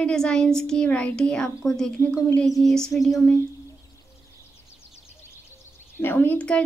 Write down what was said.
Designs की variety आपको देखने को मिलेगी इस वीडियो में। मैं उम्मीद कर।